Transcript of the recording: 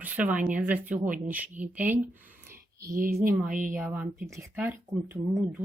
Просування за сьогоднішній день. І знімаю я вам під ліхтариком, тому